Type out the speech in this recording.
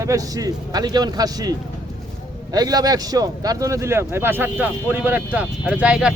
বেশি খালি কেমন খাসি, এইগুলা 100, তার জন্য দিলাম। এই বাসারটা পরিবার একটা আর জায়গা।